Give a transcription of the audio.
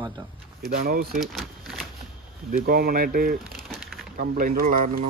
മാറ്റാം. ഇതാണ് ഹോസ്. ഇത് കോമൺ ആയിട്ട് കംപ്ലൈന്റ് ഉള്ള കാരണം.